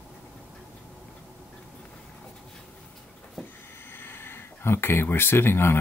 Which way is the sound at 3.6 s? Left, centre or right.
Left.